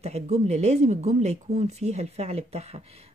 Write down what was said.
بتاع الجملة، لازم الجملة يكون فيها الفعل بتاعها.